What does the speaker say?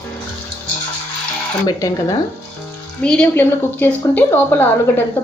పెట్టాం కదా, మీడియం ఫ్లేమ్లో కుక్ చేసుకుంటే లోపల ఆలుగడ్డ అంతా.